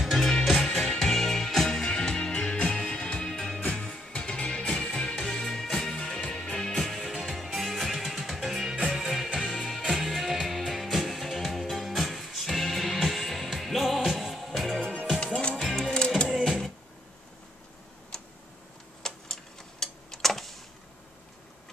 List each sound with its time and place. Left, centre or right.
0.0 s music: centre
4.7 s music: centre
5.9 s music: centre
7.0 s music: centre
15.6 s music: centre
18.1 s tick-tock: centre